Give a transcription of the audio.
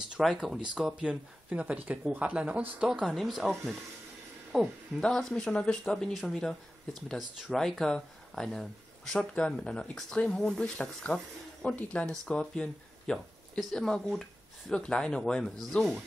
Striker und die Scorpion, Fingerfertigkeit Pro, Hardliner und Stalker nehme ich auch mit. Oh, da hat es mich schon erwischt, da bin ich schon wieder. Jetzt mit der Striker, eine Shotgun mit einer extrem hohen Durchschlagskraft und die kleine Scorpion, ja, ist immer gut für kleine Räume. So,